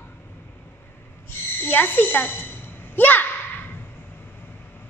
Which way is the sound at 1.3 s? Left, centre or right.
Left.